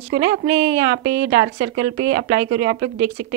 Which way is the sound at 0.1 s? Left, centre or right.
Right.